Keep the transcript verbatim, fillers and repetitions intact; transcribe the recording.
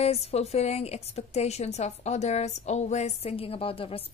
Fulfilling expectations of others, always thinking about the